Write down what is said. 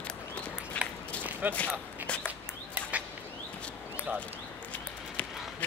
14, 8. Schade.